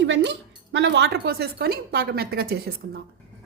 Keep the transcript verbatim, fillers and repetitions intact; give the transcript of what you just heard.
ఇవన్నీ మళ్ళీ వాటర్ పోసేసుకొని బాగా మెత్తగా చేసేసుకుందాం.